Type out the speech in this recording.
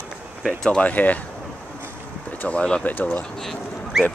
A bit of Dobbo here. A bit of Dobbo, I love a bit of Dobbo. A bit of